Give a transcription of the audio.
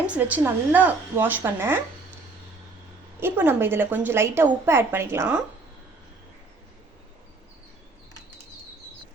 வச்சு நல்லா வாஷ் பண்ணேன். இப்போ நம்ம இதில் கொஞ்சம் லைட்டாக உப்பு ஆட் பண்ணிக்கலாம்.